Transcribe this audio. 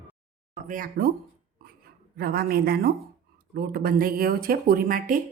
હવે આપણો રવા મેદાનો લોટ બંધાઈ ગયો છે પૂરી માટે.